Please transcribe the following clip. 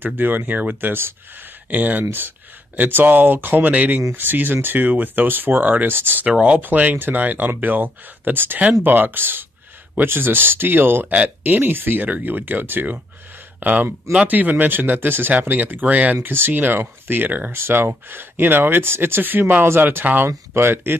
They're doing here with this. And it's all culminating season 2 with those four artists. They're all playing tonight on a bill that's $10, which is a steal at any theater you would go to. Not to even mention that this is happening at the Grand Casino Theater. So, you know, it's a few miles out of town, but